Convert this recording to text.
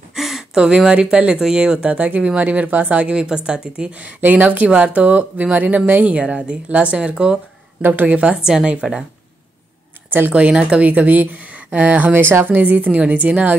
तो बीमारी पहले तो ये होता था कि बीमारी मेरे पास आके भी पछताती थी, लेकिन अब की बार तो बीमारी ने मैं ही हरा दी। लास्ट में मेरे को डॉक्टर के पास जाना ही पड़ा। चल कोई ना, कभी कभी हमेशा अपनी जीत नहीं होनी चाहिए ना।